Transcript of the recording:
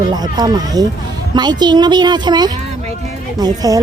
ลายผ้าไหม ไหมจริงนะพี่นะใช่ไหม ไหมแท้ ไหมแท้